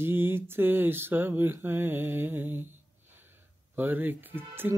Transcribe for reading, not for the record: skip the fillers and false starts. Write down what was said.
जीते सब हैं पर कितने।